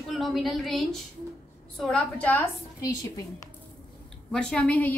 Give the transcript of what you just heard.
बिल्कुल nominal range 1650 free shipping. वर्षा में है ये।